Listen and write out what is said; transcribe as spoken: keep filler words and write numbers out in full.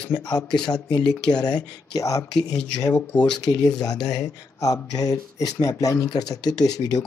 इसमें आपके साथ में लिख के आ रहा है कि आपकी एज जो है वो कोर्स के लिए ज़्यादा है, आप जो है इसमें अप्लाई नहीं कर सकते। तो इस वीडियो को।